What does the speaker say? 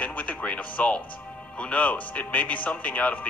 With a grain of salt. Who knows, it may be something out of the